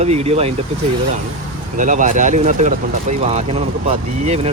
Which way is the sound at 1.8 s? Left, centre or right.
Right.